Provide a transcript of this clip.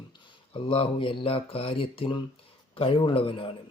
അള്ളാഹു എല്ലാ കാര്യത്തിനും കഴിവുള്ളവനാണ്.